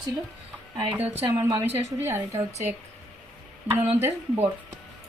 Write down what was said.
ছিল। আর এটা হচ্ছে আমার মামি শাশুড়ি, আর এটা হচ্ছে এক ননদের বর।